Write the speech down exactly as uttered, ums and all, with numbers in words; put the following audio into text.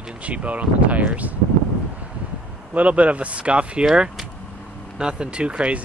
Didn't cheap out on the tires. A little bit of a scuff here. Nothing too crazy.